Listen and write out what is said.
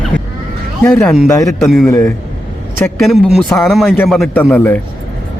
ഞാൻ 2000 ഇട്ടെന്നില്ലേ? ചെക്കനും സാധനം വാങ്ങിക്കാൻ പറഞ്ഞിട്ടെന്നല്ലേ?